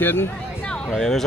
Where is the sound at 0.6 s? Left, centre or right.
Centre.